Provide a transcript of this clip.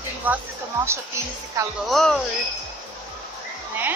Quem gosta de tomar um chopinho nesse calor, né?